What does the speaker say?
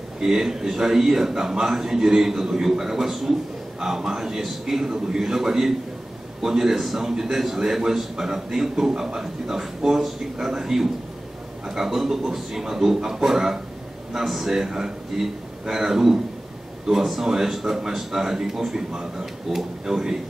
Que já ia da margem direita do rio Paraguaçu à margem esquerda do rio Jaguaribe, com direção de 10 léguas para dentro a partir da foz de cada rio, acabando por cima do Aporá, na Serra de Gararu. Doação esta mais tarde confirmada por El Rei.